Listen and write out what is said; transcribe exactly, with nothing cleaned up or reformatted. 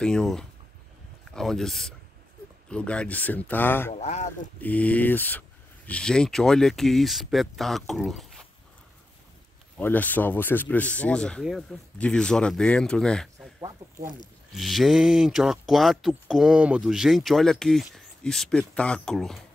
Tem o aonde lugar de sentar. Isso. Gente, olha que espetáculo. Olha só, vocês precisam. Divisória dentro. Divisória dentro, né? São quatro cômodos. Gente, olha, quatro cômodos. Gente, olha que espetáculo.